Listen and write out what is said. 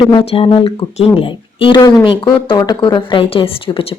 To my channel cooking life. ఈరోజు మీకు తోటకూర ఫ్రై చేసి చూపించ.